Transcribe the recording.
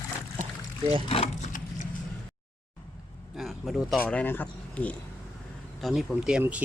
โอเค มาดูต่อเลยนะครับ นี่ ตอนนี้ผมเตรียม